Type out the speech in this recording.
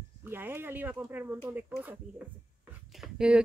Y a ella le iba a comprar un montón de cosas, fíjense. Yo digo.